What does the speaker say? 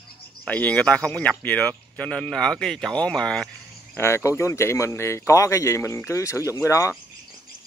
Tại vì người ta không có nhập gì được, cho nên ở cái chỗ mà cô chú anh chị mình thì có cái gì mình cứ sử dụng cái đó.